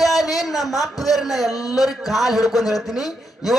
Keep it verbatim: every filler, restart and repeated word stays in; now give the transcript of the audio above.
ನೀನ್ ನಮ್ಮ ಅಪ್ಪದೇರ್ನ ಎಲ್ಲರಿಗೂ ಕಾಲ್ ಹಿಡ್ಕೊಂಡು ಹೇಳ್ತೀನಿ.